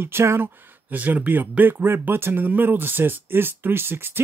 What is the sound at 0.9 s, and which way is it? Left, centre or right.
Speech, right.